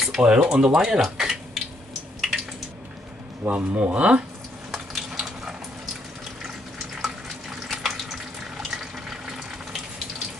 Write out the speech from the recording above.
Oil on the wire rack. One more.